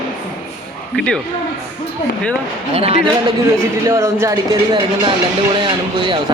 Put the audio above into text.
കിട്ടിയോ? ഏതാ? അങ്ങനെ ആദ്യം കണ്ട ക്യൂരിയോസിറ്റിയിൽ ഓരോന്ന് ചാടിക്കയറി ഇറങ്ങുന്ന അല്ലന്റെ കൂടെ ഞാനും പോയി. അവസാനം.